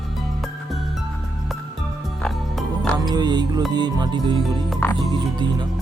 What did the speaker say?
তো আমি ওই এইগুলো দিয়েই মাটি তৈরি করি, বেশি কিছু দিই না।